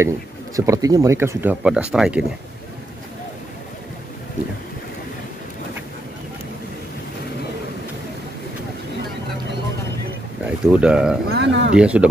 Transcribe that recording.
Ini sepertinya mereka sudah pada strike ini. Ya. Nah, itu udah dia sudah.